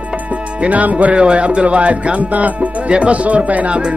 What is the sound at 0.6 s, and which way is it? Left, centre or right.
Speech, right.